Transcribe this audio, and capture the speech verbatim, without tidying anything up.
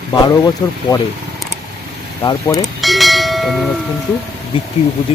বারো বছর পরে তারপরে চন্দন গাছ কিন্তু বিক্রির উপযোগী।